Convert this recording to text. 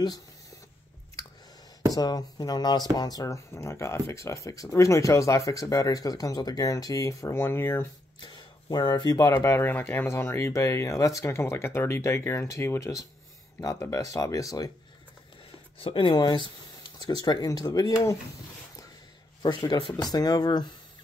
So, you know, not a sponsor. And I got iFixit, iFixit. The reason we chose the iFixit battery is because it comes with a guarantee for 1 year. Where if you bought a battery on like Amazon or eBay, you know, that's going to come with like a 30-day guarantee, which is not the best, obviously. So anyways, let's get straight into the video. First, we got to flip this thing over.